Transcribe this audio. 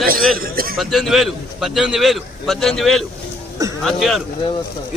18,000, 18,000, 18,000, 18,000. RT గారు.